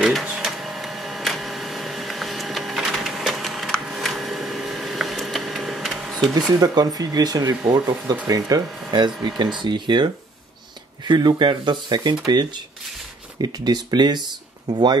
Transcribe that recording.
Page. So this is the configuration report of the printer, as we can see here. If you look at the second page, it displays why